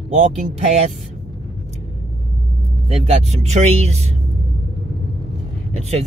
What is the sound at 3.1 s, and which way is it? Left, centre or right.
Speech, right.